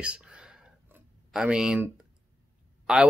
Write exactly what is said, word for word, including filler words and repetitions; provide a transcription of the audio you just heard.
I mean, I